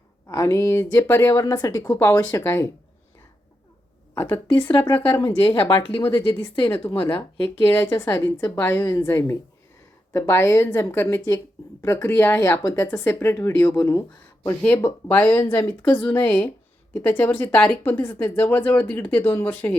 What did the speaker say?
आणि जे पर्यावरणासाठी खूप आवश्यक आहे. आता तिसरा प्रकार म्हणजे ह्या बाटलीमध्ये जे दिसतंय ना तुम्हाला, हे केळ्याच्या सालींचं बायो एन्झाईम आहे. तर बायो एन्झाईम करण्याची एक प्रक्रिया आहे, आपण त्याचा सेपरेट व्हिडिओ बनवू. पण हे बायो एन्झाईम इतकं जुनं आहे की त्याच्यावरची तारीख पण दिसत नाही. जवळजवळ 1.5 ते 2 वर्ष हे.